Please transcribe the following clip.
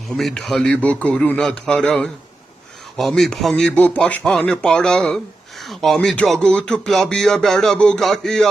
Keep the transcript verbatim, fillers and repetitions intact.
আমি ঢালিব করুণা ধারা, আমি ভাঙিব পাষাণ পাড়া, আমি জগৎ প্লাবিয়া বেড়াবো গাহিয়া।